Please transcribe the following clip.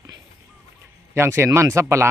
อย่างเช่นมันสำปะหลัง